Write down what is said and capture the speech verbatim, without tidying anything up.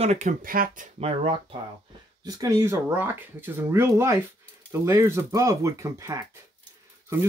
I'm gonna compact my rock pile. I'm just gonna use a rock, which is in real life, the layers above would compact. So I'm just